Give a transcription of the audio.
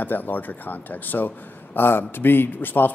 That larger context. So, to be responsible.